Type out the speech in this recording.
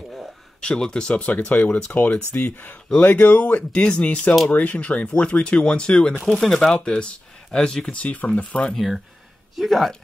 I should look this up so I can tell you what it's called. It's the Lego Disney Celebration Train 43212. And the cool thing about this, as you can see from the front here, you got